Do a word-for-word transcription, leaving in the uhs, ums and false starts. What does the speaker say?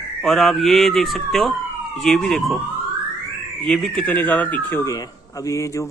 और आप ये देख सकते हो, ये भी देखो, ये भी कितने ज्यादा तीखे हो गए हैं। अब ये जो।